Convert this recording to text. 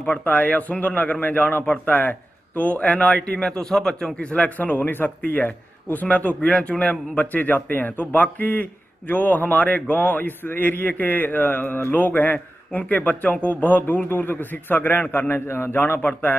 पड़ता है या सुंदरनगर में जाना पड़ता है। तो एनआईटी में तो सब बच्चों की सिलेक्शन हो नहीं सकती है, उसमें तो गिने चुने बच्चे जाते हैं। तो बाकी जो हमारे गांव इस एरिए के लोग हैं उनके बच्चों को बहुत दूर दूर तक शिक्षा ग्रहण करने जाना पड़ता है।